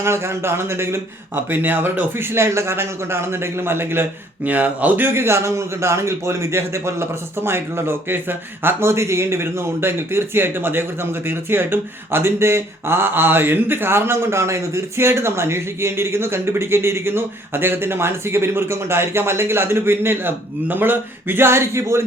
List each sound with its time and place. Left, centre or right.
0.0 s a man's voice: right